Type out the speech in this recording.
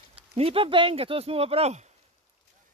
Ni pa benga, to smo pa prav.